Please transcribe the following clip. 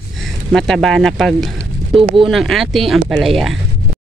Mataba na pagtubo ng ating ampalaya.